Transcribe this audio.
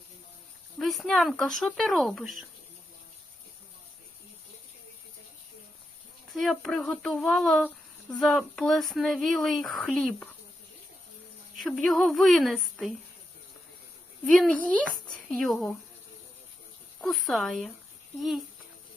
Веснянка, що ти робиш? Це я приготувала заплесневілий хліб, щоб його винести. Він їсть його, кусає, їсть.